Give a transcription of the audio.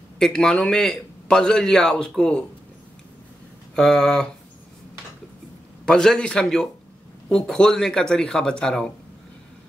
एक मानों में पजल या उसको पजल ही समझो, वो खोलने का तरीक़ा बता रहा हूँ।